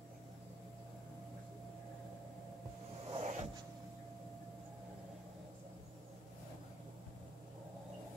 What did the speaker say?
(no speech)